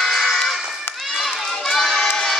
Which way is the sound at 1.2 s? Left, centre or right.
Centre.